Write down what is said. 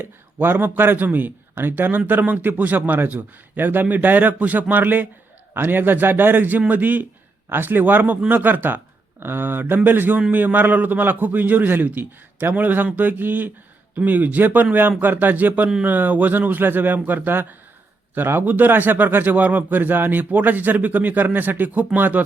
Warm up करायचो मी आणि त्यानंतर मग ते पुशअप मारायचो. एकदा मी डायरेक्ट पुशअप मारले आणि एकदा डायरेक्ट जिममध्ये असले वॉर्मअप न करता डंबेल्स घेऊन मी मारायला लागलो, तर मला खूप इंजुरी झाली होती. त्यामुळे सांगतोय की तुम्ही जे पण व्यायाम करता, जे पण वजन उचलायचा व्यायाम करता, तर अगोदर अशा प्रकारचे वॉर्मअप करीत जा आणि हे पोटाची चरबी कमी करण्यासाठी खूप महत्त्वाचं.